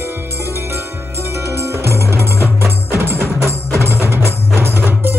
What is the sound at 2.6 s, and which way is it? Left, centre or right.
Percussion, right.